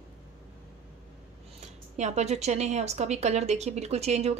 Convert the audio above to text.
यहाँ पर जो चने हैं उसका भी कलर देखिए बिल्कुल चेंज हो गया।